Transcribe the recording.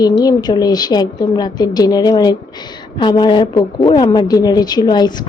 নিয়ে আমি চলে এসে একদম রাতের ডিনারে, মানে আমার আর পকুর, আমার ডিনারে ছিল।